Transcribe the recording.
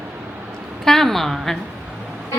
Come on.